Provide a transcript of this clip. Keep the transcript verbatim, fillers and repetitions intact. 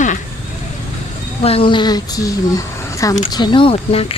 วังนาคีนคำชะโนดนะคะ